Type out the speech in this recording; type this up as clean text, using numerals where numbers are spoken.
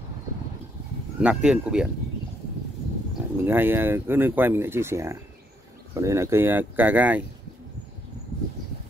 Nạc tiên của biển. Mình hay cứ nên quay mình lại chia sẻ. Còn đây là cây cà gai.